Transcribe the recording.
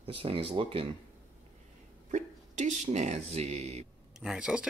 This thing is looking pretty snazzy. All right, so let's